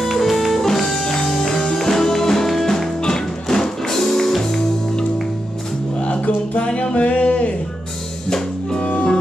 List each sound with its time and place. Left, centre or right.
0.0 s music: centre
5.9 s music: left
8.8 s music: left